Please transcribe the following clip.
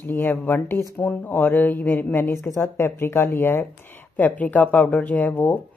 ली है 1 टीस्पून। और मैंने इसके साथ पेपरिका लिया है, पेपरिका पाउडर जो है वो।